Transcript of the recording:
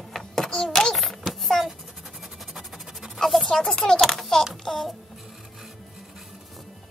Erase some of the tail just to make it fit in.